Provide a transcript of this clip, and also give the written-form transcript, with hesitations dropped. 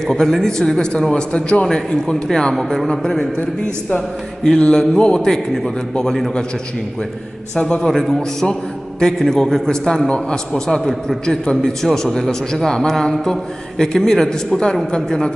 Ecco, per l'inizio di questa nuova stagione incontriamo per una breve intervista il nuovo tecnico del Bovalino Calcio a 5, Salvatore D'Urso, tecnico che quest'anno ha sposato il progetto ambizioso della società Amaranto e che mira a disputare un campionato